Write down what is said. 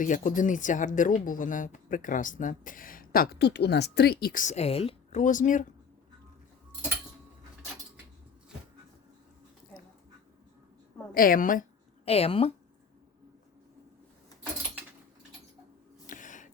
Як одиниця гардеробу, вона прекрасна. Так, тут у нас 3XL розмір. M. M.